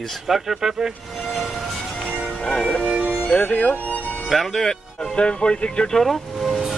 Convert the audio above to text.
Dr. Pepper. All right. Anything else? That'll do it. 746 your total.